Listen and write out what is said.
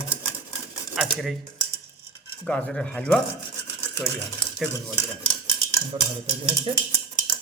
আজকের এই গাজরের হালুয়া তৈরি হবে। দেখুন বন্ধুরা, সুন্দরভাবে তৈরি হচ্ছে।